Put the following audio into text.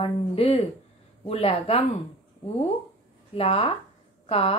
வண்டு. உலகம். உ லா க.